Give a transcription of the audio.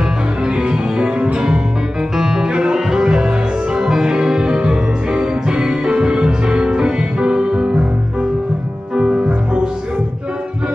Você.